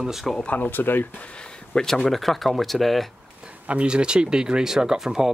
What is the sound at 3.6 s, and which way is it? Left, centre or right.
Speech, right.